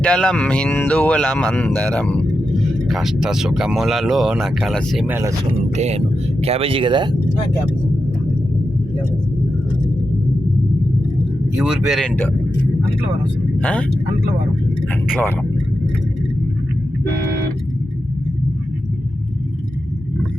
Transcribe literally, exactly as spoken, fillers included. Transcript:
బిడ్డలం హిందువులమందరం కష్ట సుఖములలోన కలసి మెలసుంటేను. క్యాబేజీ కదా? Cabbage cabbage. ఈ ఊరి పేరేంటో? అంట్లవరం. ఆ? అంట్లవరం. అంట్లవరం.